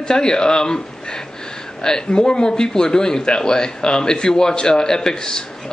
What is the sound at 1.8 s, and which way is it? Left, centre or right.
Speech, left.